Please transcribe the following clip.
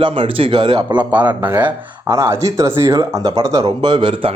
இல்லாமல் நடிச்சிருக்காரு அப்போல்லாம் பாராட்டினாங்க. ஆனால் அஜித் ரசிகர்கள் அந்த படத்தை ரொம்பவே வெறுத்தாங்க.